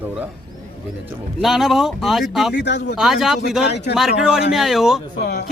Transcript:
दौरा घेण्याच्या बाबत. नाना भाऊ, आज आप इधर मारकडवाडी में आए हो.